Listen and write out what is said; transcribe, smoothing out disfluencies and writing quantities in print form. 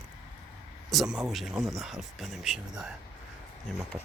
Za mało zielone na half penny mi się wydaje. Nie ma.